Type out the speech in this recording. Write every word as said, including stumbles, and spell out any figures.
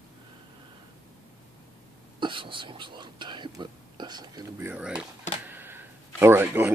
This one seems a little tight, but I think it'll be all right. All right, go ahead.